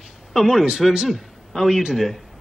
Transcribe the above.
Oh, morning, Miss Ferguson. How are you today?